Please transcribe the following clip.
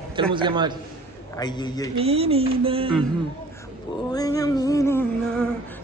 Kel múzika é modi? Ai, ai, ai. Minina. Bo é nha minina.